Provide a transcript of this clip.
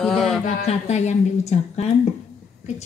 Tidak ada kata yang diucapkan.